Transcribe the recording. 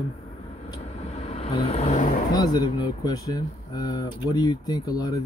On a more positive note question, what do you think a lot of